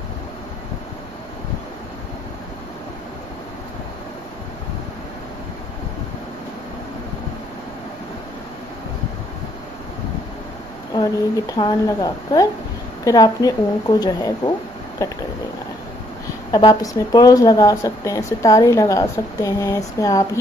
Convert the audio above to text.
और ये गिठान लगाकर फिर आपने ऊन को जो है वो कट कर देना है। अब आप इसमें पर्ल्स लगा सकते हैं, सितारे लगा सकते हैं, इसमें आप।